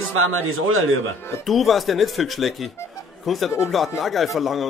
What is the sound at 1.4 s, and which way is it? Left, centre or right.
A man's voice, centre.